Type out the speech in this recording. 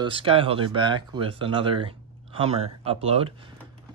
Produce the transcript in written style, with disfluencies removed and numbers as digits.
So Skyholder back with another Hummer upload.